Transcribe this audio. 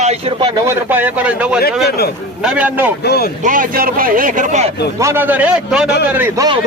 80 रुपये, 90 रुपये, 89, 90, 99, 2000 रुपये, 1 रुपये, 2001, 2002.